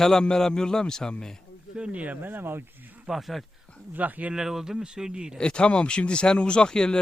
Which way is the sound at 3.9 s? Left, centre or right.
Right.